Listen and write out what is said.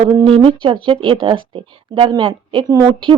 नेहमीच चर्चेत येत असते. दरम्यान एक मोठी.